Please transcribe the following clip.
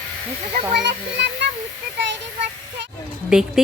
তোকে বলেছিলাম না মূর্তি তৈরি করছে। দেখতেই।